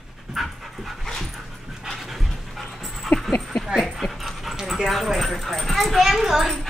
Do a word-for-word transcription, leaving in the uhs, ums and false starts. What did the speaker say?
All right, gonna get out of the way for a second. Okay, I'm going.